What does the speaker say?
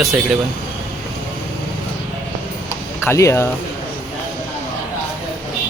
असतं इकडे पण खाली या.